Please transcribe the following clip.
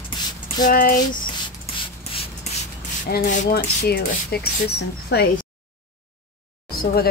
dries, and I want to affix this in place. So what